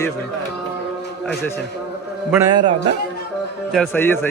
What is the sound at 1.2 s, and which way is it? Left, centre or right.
Speech, centre.